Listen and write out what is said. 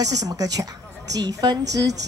是什么歌曲啊？几分之几。